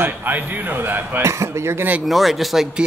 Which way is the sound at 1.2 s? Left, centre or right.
Right.